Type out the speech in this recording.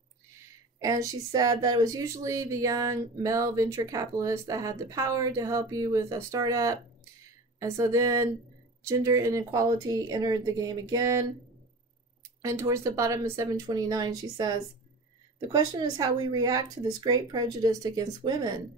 And she said that it was usually the young male venture capitalist that had the power to help you with a startup. And so then gender inequality entered the game again. And towards the bottom of 729, she says, the question is how we react to this great prejudice against women.